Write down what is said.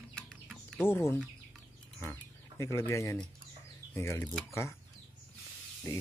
Turun. Nah, ini kelebihannya nih. Tinggal dibuka,